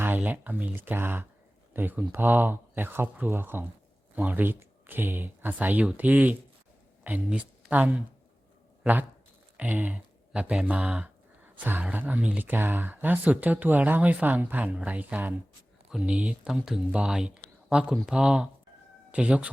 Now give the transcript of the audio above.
และอเมริกา โดยคุณพ่อและครอบครัวของมอริส เค อาศัยอยู่ที่ แอนนิสตัน รัฐแอลาแบมา สหรัฐอเมริกา ล่าสุดเจ้าตัวเล่าให้ฟังผ่านรายการ คนนี้ต้องถึงบอยว่าคุณพ่อ จะยก